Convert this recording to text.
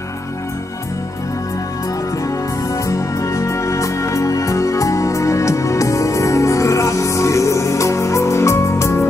Grazie.